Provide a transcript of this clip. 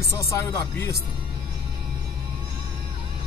Só saiu da pista.